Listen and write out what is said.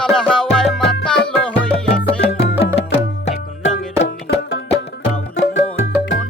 হাওয়ায় মাতাল হইয়াছে মন, এখন রঙে রঙিন হলো বাউল মন। মন।